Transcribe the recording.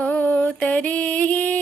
तरीही.